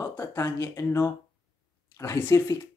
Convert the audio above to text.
النقطة الثانية إنه رح يصير فيك.